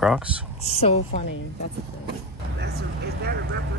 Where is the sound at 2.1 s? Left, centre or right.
Right.